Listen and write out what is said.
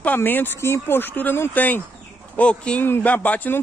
Equipamentos que em postura não tem, ou que em abate não.